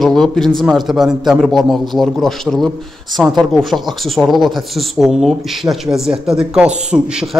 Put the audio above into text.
Birinci mərtəbənin dəmir barmaqlıqları quraşdırılıb, sanitar qovşaq aksesuarlarla təchiz olunub, işlək vəziyyətdədir. Qaz, su, işıq.